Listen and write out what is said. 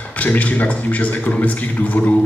Přemýšlí nad tím, že z ekonomických důvodů.